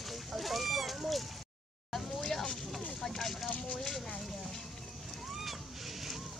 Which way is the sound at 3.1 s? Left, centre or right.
Centre.